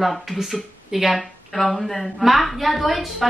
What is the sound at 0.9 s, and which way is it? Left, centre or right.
Laughter, centre.